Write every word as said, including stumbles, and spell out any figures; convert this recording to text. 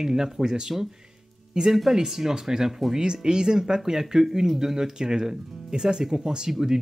L'improvisation. Ils aiment pas les silences quand ils improvisent et ils aiment pas quand il n'y a qu'une ou deux notes qui résonnent. Et ça, c'est compréhensible au début.